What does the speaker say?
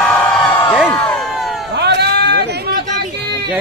जय हिंद। भारत माता की।